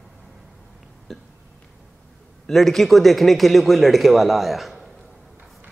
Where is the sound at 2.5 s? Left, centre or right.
Centre.